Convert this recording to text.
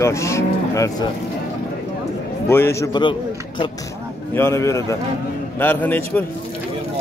Yosh narsa. Bo'yi shu 1.40 yoni berida. Narxi nechi pul?